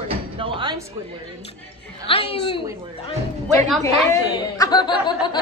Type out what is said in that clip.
No, I'm Squidward. I'm Squidward. Wait, I'm Patrick.